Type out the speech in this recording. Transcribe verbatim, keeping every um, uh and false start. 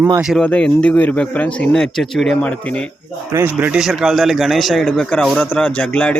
ನಿಮ್ಮ ಆಶೀರ್ವಾದ ಎಂದಿಗೂ ಇರ್ಬೇಕು ಫ್ರೆಂಡ್ಸ್. ಇನ್ನೂ ಹೆಚ್ಚು ಹೆಚ್ಚು ವಿಡಿಯೋ ಮಾಡ್ತೀನಿ ಫ್ರೆಂಡ್ಸ್. ಬ್ರಿಟಿಷರ ಕಾಲದಲ್ಲಿ ಗಣೇಶ ಇಡ್ಬೇಕಾದ್ರೆ ಅವ್ರ ಹತ್ರ ಜಗಳಾಡಿ.